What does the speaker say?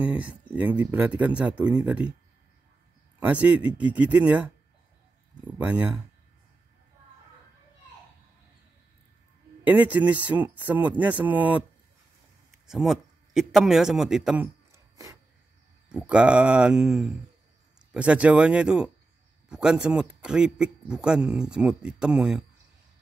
Yang diperhatikan satu ini tadi masih digigitin ya rupanya. Ini jenis semutnya semut hitam ya, semut hitam. Bukan, bahasa Jawanya itu bukan semut keripik, bukan, semut hitam ya.